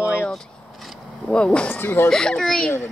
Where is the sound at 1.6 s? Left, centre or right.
Left.